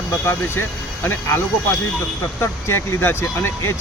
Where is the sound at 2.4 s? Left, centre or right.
Left.